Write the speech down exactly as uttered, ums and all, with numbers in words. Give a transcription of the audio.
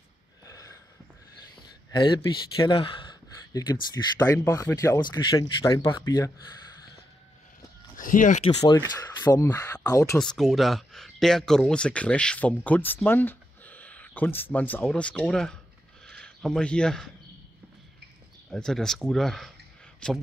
Helbig-Keller. Hier gibt's die Steinbach, wird hier ausgeschenkt, Steinbach-Bier. Hier gefolgt vom Autoskoda, der große Crash vom Kunstmann. Kunstmanns Autoskoda haben wir hier. Also der Scooter vom